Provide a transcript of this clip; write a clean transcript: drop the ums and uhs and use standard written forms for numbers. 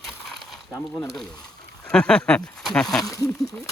ചാമ്പ നിനക്കറിയോ?